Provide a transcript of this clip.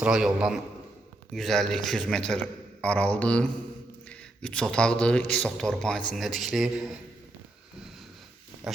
Yoldan 150-200 metr aralıdır. 3 otaqdır, 2 sot torpağın içində tikilib.